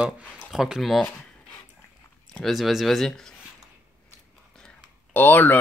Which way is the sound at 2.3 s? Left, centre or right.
Centre.